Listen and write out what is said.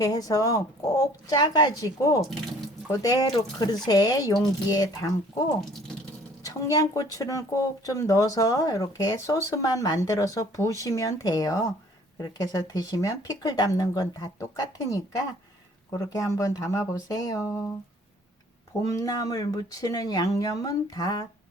해서 꼭 짜가지고 그대로 그릇에 용기에 담고 청양고추는 꼭 좀 넣어서 이렇게 소스만 만들어서 부으시면 돼요. 그렇게 해서 드시면 피클 담는 건 다 똑같으니까 그렇게 한번 담아 보세요. 봄나물 무치는 양념은 다.